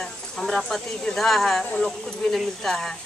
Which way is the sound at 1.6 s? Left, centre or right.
Left.